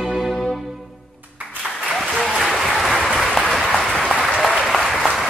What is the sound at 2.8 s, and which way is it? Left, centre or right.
Applause, centre.